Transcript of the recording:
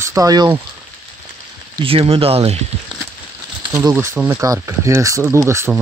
Wstają. Idziemy dalej. Na drugą stronę karpia. Jest druga strona.